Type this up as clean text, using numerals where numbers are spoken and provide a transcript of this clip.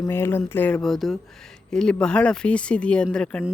ಮೇಲಂತಲೇ ಹೇಳ್ಬೋದು. ಇಲ್ಲಿ ಬಹಳ ಪೀಸ್ ಇದೆಯಾ ಅಂದರೆ.